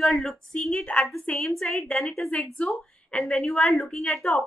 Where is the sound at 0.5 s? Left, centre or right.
Centre.